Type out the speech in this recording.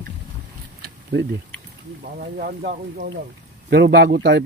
Pwede. Para ihanda ko ikaw lang. Pero bago tayo.